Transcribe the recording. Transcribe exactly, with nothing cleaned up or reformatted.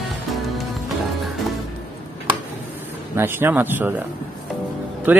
Так. Начнем отсюда.